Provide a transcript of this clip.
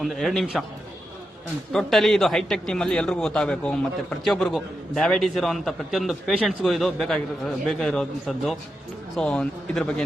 ಒಂದು 2 ನಿಮಿಷ. ಟೋಟಲಿ ಇದು ಹೈಟೆಕ್ ಟೀಮಲ್ಲಿ ಎಲ್ರಿಗೂ ಗೊತ್ತಾಗಬೇಕು ಮತ್ತು ಪ್ರತಿಯೊಬ್ಬರಿಗೂ, ಡಯಾಬಿಟೀಸ್ ಇರುವಂಥ ಪ್ರತಿಯೊಂದು ಪೇಷಂಟ್ಸ್ಗೂ ಇದು ಬೇಕಾಗಿರುವಂಥದ್ದು. ಸೊ ಇದ್ರ ಬಗ್ಗೆ.